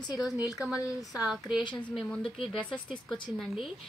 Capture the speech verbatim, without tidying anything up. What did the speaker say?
ఈరోజు నీల్కమల్ క్రియేషన్స్ మీ ముందుకి డ్రెస్సెస్ తీసుకొచ్చిందండి.